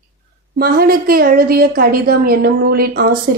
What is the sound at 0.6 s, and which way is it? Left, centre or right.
A woman's voice, right.